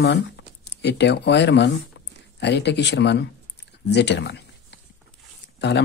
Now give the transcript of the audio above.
মান, এটা ওয়াই এর মান, আর এটা কিসের মান? জেড এর মান। তাহলে।